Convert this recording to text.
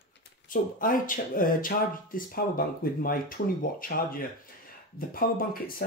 So I charged this power bank with my 20 watt charger. The power bank itself.